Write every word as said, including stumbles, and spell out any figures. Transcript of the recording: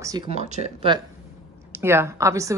So you can watch it. But yeah, obviously.